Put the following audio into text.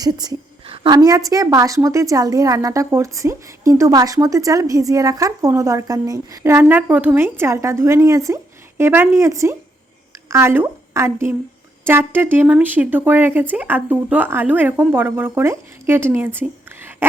এসেছি। আমি আজকে বাসমতি চাল দিয়ে রান্নাটা করছি, কিন্তু বাসমতি চাল ভিজিয়ে রাখার কোনো দরকার নেই। রান্নার প্রথমেই চালটা ধুয়ে নিয়েছি। এবার নিয়েছি আলু আর ডিম। 4টে ডিম আমি সিদ্ধ করে রেখেছি আর দুটো আলু এরকম বড় বড় করে কেটে নিয়েছি।